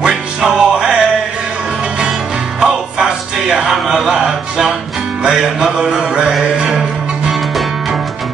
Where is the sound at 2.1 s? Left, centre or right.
Centre.